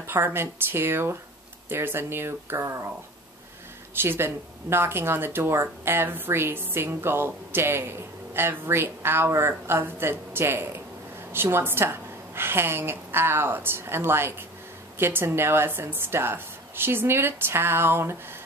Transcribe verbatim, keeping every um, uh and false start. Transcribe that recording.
Apartment two, there's a new girl. She's been knocking on the door every single day, every hour of the day. She wants to hang out and like get to know us and stuff. She's new to town.